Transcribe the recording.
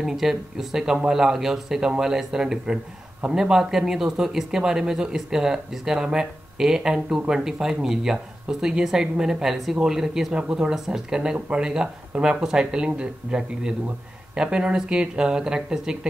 नीचे उससे कम वाला आ गया, उससे कम वाला, इस तरह डिफरेंट। हमने बात करनी है दोस्तों इसके बारे में जो इसका जिसका नाम है AN225 Mriya। दोस्तों ये साइट भी मैंने पहले से खोल के रखी है, इसमें आपको थोड़ा सर्च करना पड़ेगा, पर मैं आपको साइट का लिंक डायरेक्टली दे दूंगा। यहाँ पे इन्होंने इसके करेक्टरिस्टिक।